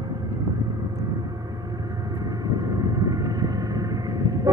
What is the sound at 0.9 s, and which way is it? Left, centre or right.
Vehicle, centre.